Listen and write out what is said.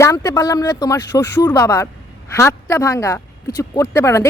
জানতে পারলাম না তোমার শ্বশুর বাবার হাতটা ভাঙা, কিছু করতে পারে না।